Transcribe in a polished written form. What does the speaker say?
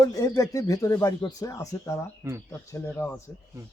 এই ব্যক্তি ভেতরে বাড়ি করছে, আছে তারা, তার ছেলেরাও আছে।